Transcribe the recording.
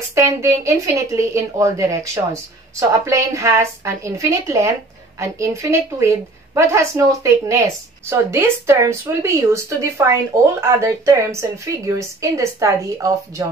Extending infinitely in all directions. So a plane has an infinite length, an infinite width, but has no thickness. So these terms will be used to define all other terms and figures in the study of geometry.